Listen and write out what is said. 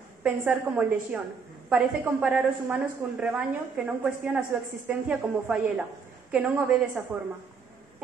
Pensar como lexión. Parece comparar os humanos cun rebaño que non cuestiona a súa existencia como fai ela, que non o ve desa forma.